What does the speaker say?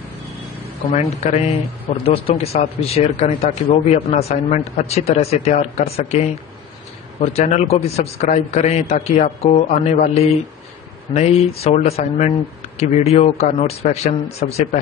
Comment करें और दोस्तों के साथ भी शेयर करें ताकि वो भी अपना असाइनमेंट अच्छी तरह से तैयार कर सकें। और चैनल को भी सब्सक्राइब करें ताकि आपको आने वाली नई सोल्ड असाइनमेंट की वीडियो का नोटिफिकेशन सबसे पहले।